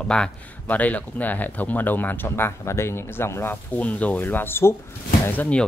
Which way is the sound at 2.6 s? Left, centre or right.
Left.